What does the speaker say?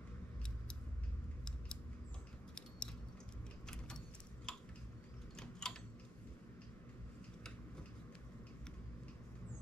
(no speech)